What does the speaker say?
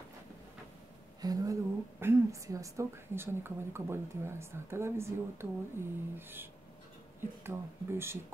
Hello, hello! Sziasztok! Én Sanika vagyok a Baluti Lifestyle Televíziótól, és itt a bőség.